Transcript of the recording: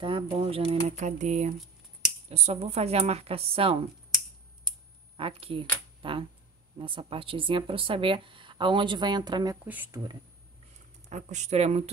Tá bom, Janaína, cadê? Eu só vou fazer a marcação aqui, tá? Nessa partezinha, pra eu saber aonde vai entrar minha costura. A costura é muito